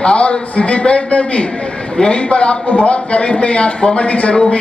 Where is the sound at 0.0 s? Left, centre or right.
Left.